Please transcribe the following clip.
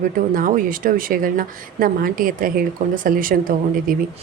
ಬಿಟ್ಟು ನಾವು ಎಷ್ಟೋ ವಿಷಯಗಳನ್ನ ನಮ್ಮ ಆಂಟಿ ಹತ್ರ ಹೇಳ್ಕೊಂಡು ಸೊಲ್ಯೂಷನ್ ತೊಗೊಂಡಿದ್ದೀವಿ.